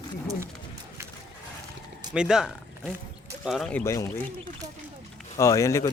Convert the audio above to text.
Ay, parang iba yung way. Oh, yung likod.